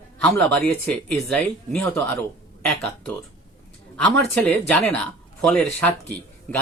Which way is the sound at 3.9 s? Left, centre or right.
Centre.